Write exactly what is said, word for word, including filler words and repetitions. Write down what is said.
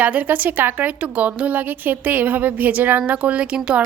যাদের কাছে কাঁকড়া একটু গন্ধ লাগে খেতে, এভাবে ভেজে রান্না করলে কিন্তু আর।